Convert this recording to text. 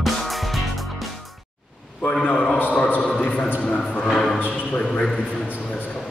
Well, you know, it all starts with the defensive end for her, and she's played great defense the last couple.